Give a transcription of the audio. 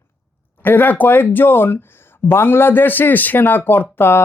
এরা কয়েকজন বাংলাদেশি সেনাকর্তা।